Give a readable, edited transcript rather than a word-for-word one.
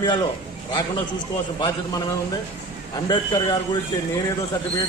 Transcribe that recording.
రాకుండా చూసుకోవాల్సిన బాధ్యత మనమే ఉంది. అంబేద్కర్ గారి గురించి నేనేదో సర్టిఫికేట్.